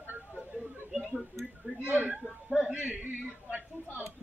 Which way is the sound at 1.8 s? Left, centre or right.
Right.